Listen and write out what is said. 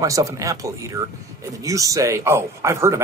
Myself an apple eater, and then you say, oh, I've heard of